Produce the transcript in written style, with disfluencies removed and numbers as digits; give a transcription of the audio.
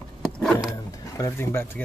And put everything back together.